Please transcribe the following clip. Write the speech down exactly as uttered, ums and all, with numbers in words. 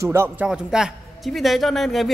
Chủ động cho chúng ta. Chính vì thế cho nên cái việc.